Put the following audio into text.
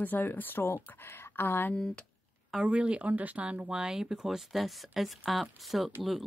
Was out of stock, and I really understand why, because this is absolutely